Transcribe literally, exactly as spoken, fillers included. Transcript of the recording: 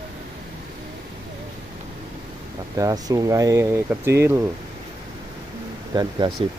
Ada sungai kecil dan gazebo.